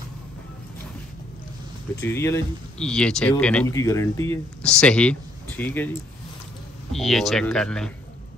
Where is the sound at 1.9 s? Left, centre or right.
Centre.